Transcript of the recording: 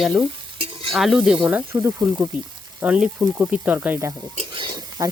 আলু দেবো না, শুধু ফুলকপি, অনলি ফুলকপির তরকারিটা হবে। আর।